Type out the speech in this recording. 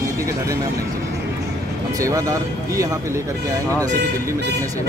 राजनीति के ढर्रे में हम नहीं चलेंगे। हम सेवादार ही यहाँ पे लेकर के आएंगे, जैसे कि दिल्ली में जितने सेवा।